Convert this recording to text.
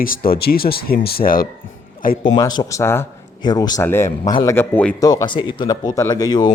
Kristo, Jesus himself, ay pumasok sa Jerusalem. Mahalaga po ito kasi ito na po talaga yung